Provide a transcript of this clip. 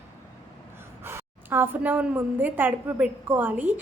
Half an hour ముందే తడిపి పెట్టుకోవాలి.